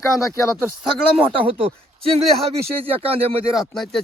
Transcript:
कांदा केला तर सगळा मोठा होतो. चिंगळी हा विषय या कांद्यामध्ये राहत नाही.